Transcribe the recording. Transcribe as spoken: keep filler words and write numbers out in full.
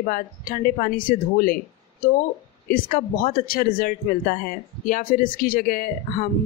बाद ठंडे पानी से धो लें तो इसका बहुत अच्छा रिज़ल्ट मिलता है। या फिर इसकी जगह हम।